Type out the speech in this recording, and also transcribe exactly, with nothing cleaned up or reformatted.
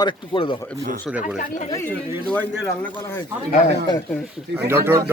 আর একটু করে দাও, এমনি করে সোজা করে। রেড ওয়াইন দিয়ে রান্না করা হয়েছে। ডক্টর।